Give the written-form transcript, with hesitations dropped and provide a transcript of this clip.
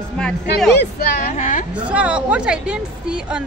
Smart, si ndio? Kabisa. So what I didn't see on